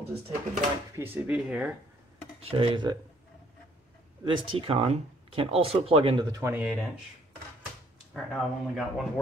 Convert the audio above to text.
I'll just take a blank PCB here, show you that this Tcon can also plug into the 28-inch. Right now I've only got one